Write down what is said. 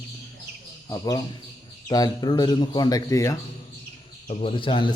അപ്പോൾ താല്പര്യമുള്ളവരൊന്ന് കോൺടാക്റ്റ് ചെയ്യുക. അതുപോലെ ചാനൽ.